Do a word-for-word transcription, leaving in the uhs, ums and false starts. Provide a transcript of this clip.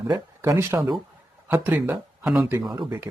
ಅಂದ್ರೆ ಕನಿಷ್ಠ ಅಂದ್ರೂ ಹತ್ತರಿಂದ ಹನ್ನೊಂದು ತಿಂಗಳಾದ್ರೂ ಬೇಕೇ.